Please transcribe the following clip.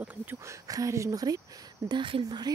كنتو خارج المغرب داخل المغرب.